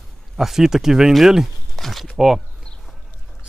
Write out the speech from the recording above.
A fita que vem nele, aqui, ó.